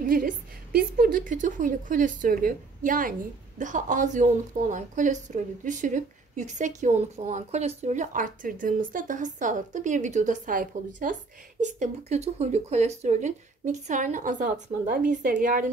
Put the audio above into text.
Biz burada kötü huylu kolesterolü, yani daha az yoğunluklu olan kolesterolü düşürüp yüksek yoğunluklu olan kolesterolü arttırdığımızda daha sağlıklı bir vücuda sahip olacağız. İşte bu kötü huylu kolesterolün miktarını azaltmada bizlere yardımcı